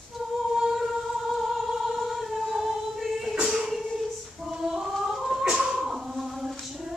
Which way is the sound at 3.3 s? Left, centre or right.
Right.